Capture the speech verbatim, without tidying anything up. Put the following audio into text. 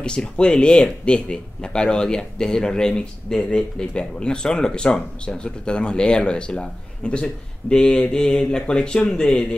Que se los puede leer desde la parodia, desde los remix, desde la hipérbole. No son lo que son, o sea, nosotros tratamos de leerlo de ese lado. Entonces, de, de la colección de, de